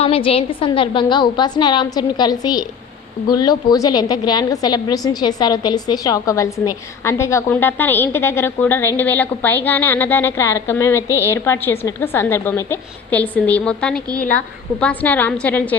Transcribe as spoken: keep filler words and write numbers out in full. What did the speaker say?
ఆమె జయంతి సందర్భంగా ఉపాసన రామ్ చరణ్ కలిసి గుళ్ళో పూజలు ఎంత గ్రాండ్గా సెలబ్రేషన్ చేశారో తెలిస్తే షాక్ అవ్వాల్సిందే. అంతేకాకుండా తన ఇంటి దగ్గర కూడా రెండు వేలకు పైగానే అన్నదాన కార్యక్రమం అయితే ఏర్పాటు చేసినట్టుగా సందర్భం అయితే తెలిసింది. మొత్తానికి ఇలా ఉపాసన రామ్ చరణ్.